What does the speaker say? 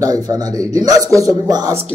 Refinery. The next question people are asking.